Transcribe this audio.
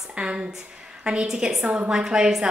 And I need to get some of my clothes out.